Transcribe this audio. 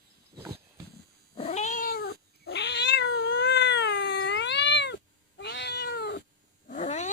(no speech)